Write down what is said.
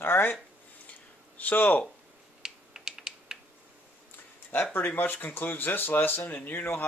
Alright, so that pretty much concludes this lesson, and you know how